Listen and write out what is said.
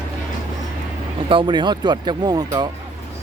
น้องเตามื้อนี้เฮาจวดจักโมงน้องเตา?